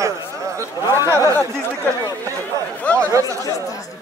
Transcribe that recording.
Tezlikka.